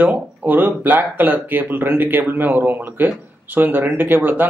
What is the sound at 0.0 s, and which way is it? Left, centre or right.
A man's voice, right.